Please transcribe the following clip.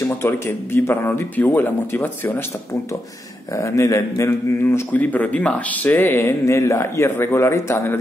Motori che vibrano di più e la motivazione sta appunto in uno squilibrio di masse e nella irregolarità, nella